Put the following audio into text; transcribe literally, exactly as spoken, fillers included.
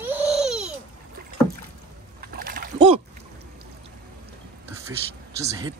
Oh! The fish just hit.